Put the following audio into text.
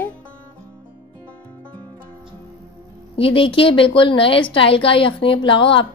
ये देखिए, बिल्कुल नए स्टाइल का यखनी पुलाव आप।